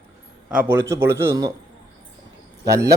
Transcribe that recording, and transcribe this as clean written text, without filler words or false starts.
ആ പൊളിച്ച് പൊളിച്ച് തിന്നു. നല്ല.